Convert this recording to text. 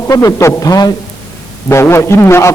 ก็ได้ตบท้าย บอกว่าอินนะ